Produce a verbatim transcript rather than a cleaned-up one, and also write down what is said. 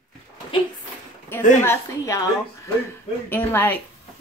Peace. Until I see y'all in like.